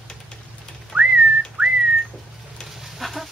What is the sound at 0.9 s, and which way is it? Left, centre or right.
Whistling, right.